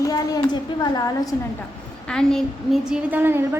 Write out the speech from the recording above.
చెయ్యాలి అని చెప్పి వాళ్ళ ఆలోచన అంట. అండ్ మీ జీవితంలో నిలబడి.